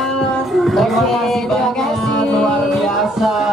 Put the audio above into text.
Terima kasih banyak, luar biasa.